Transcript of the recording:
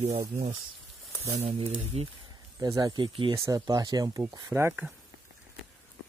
Algumas bananeiras aqui, apesar que aqui essa parte é um pouco fraca.